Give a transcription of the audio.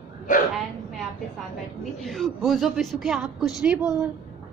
And मैं आपके साथ बैठूंगी। बूजो पिसू के आप कुछ नहीं बोलना।